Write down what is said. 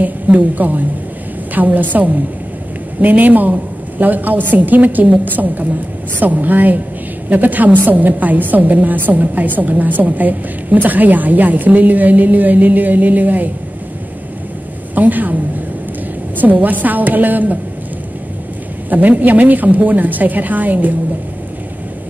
ดูก่อน ทำแล้วส่ง เน่เน่มองแล้วเอาสิ่งที่เมื่อกี้มุกส่งกลับมาส่งให้ แล้วก็ทำส่งกันไปส่งกันมาส่งกันไปส่งกันมาส่งกันไปมันจะขยายใหญ่ขึ้นเรื่อยๆเรื่อยๆเรื่อยๆเรื่อยๆต้องทำ สมมติว่าเศร้าก็เริ่มแบบ แต่ไม่ยังไม่มีคำพูดนะใช้แค่ท่าอย่างเดียวแบบ